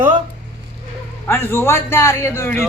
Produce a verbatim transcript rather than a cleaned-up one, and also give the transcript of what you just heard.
અને જોવા જ ના રે દોયડી.